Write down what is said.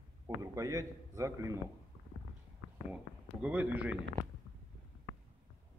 Под рукоять за клинок. Вот. Круговые движения.